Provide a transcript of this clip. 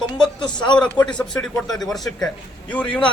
90,000 ಕೋಟಿ ಸಬ್ಸಿಡಿ ಕೊಡ್ತಾ ಇದ್ದೀವಿ ವರ್ಷಕ್ಕೆ. ಇವರು ಇವನ.